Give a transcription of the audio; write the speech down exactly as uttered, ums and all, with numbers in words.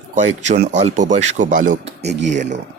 কয়েকজন অল্পবয়স্ক বালক এগিয়ে এলো।